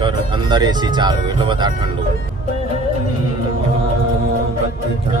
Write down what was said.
અંદર એસી ચાલુ એટલે બધા ઠંડુ.